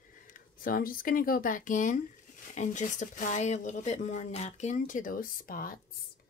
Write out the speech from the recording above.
So I'm just going to go back in and just apply a little bit more napkin to those spots.